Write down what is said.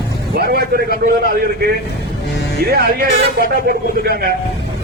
வருவாய்த்துறை கண்ட்ரோல் அது இருக்கு. இதே அதிகாரிகள் பட்டா போட்டு கொடுத்துருக்காங்க.